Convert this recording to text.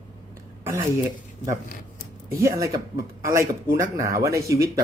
อะไรอะแบบ ไอ้เหี้ยอะไรกับแบบอะไรกับกูนักหนาวะในชีวิตแบบ